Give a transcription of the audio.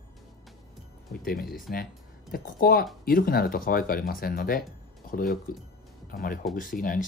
こういったイメージですね。で、ここは緩くなると可愛くありませんので、程よくあまりほぐしすぎないように。